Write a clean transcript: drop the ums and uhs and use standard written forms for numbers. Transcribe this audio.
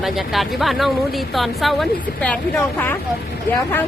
บรรยากาศที่บ้านน้องหนูดีตอนเช้าวันที่ 18 พี่น้องคะเดี๋ยวทาง